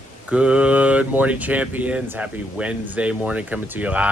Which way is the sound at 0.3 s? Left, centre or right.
Centre.